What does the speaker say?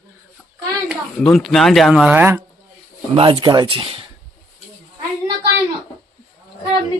दोन तीन अंडे आणणार आहे, भाजी करायची. आणि काय ना खराब.